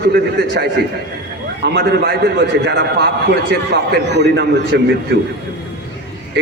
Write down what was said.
তুলে দিতে চাইছি। আমাদের বাইবেল বলছে, যারা পাপ করেছে পাপের পরিণাম হচ্ছে মৃত্যু।